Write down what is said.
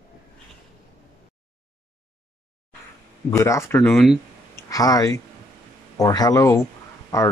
Good afternoon, hi, or hello are